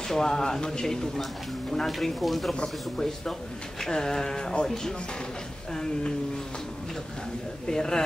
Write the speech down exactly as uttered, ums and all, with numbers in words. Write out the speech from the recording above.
A Nocetum un altro incontro proprio su questo eh, oggi, ehm, per.